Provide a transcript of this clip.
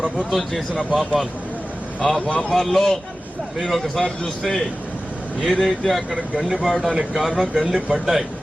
ప్రభుత్వం చేసిన పాపాలు, ఆ పాపాల్లో మీరు ఒకసారి చూస్తే ఏదైతే అక్కడ గండి పడడానికి కారణం, గండి పడ్డాయి.